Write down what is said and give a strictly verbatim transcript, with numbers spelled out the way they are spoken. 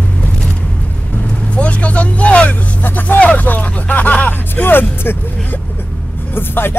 Foge que eles andam doidos! Tu foge, homem! Esconde! Vai.